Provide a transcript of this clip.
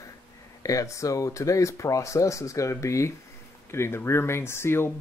And so today's process is going to be getting the rear main seal